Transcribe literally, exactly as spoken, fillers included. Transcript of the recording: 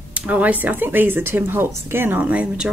Oh, I see. I think these are Tim Holtz again, aren't they? The majority.